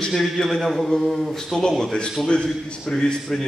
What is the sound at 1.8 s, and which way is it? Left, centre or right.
A man's voice, centre.